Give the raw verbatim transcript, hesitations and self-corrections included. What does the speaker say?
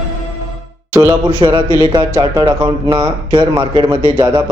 सोलापूर शहरातील एका chartered अकाउंटंटना share मार्केटमध्ये जादा.